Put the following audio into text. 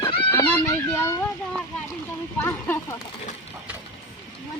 આમાં નહીં બેહવું હોય તમારી ગાડી, તમે પાડો.